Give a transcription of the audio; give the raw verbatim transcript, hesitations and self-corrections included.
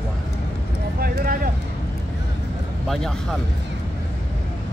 Banyak hal.